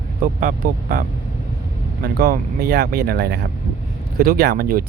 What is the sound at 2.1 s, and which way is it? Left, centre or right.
Speech, right.